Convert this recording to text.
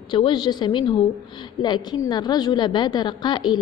توجس منه، لكن الرجل بادر قائلا.